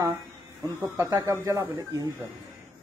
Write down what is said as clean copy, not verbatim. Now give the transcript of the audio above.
उनको पता कब चला? बोले यहीं पर।